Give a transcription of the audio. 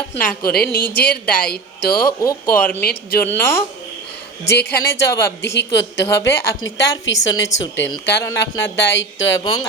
না করে নিজের দায়িত্ব ও কর্মের জন্য যেখানে জবাবদিহি করতে হবে আপনি তার পিছনে ছুটেন, কারণ আপনার দায়িত্ব এবং